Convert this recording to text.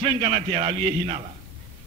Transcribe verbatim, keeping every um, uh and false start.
Fɛn kana tigɛ, alu ye hinɛ la.